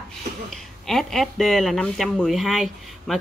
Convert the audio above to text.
SSD là 512. Mà.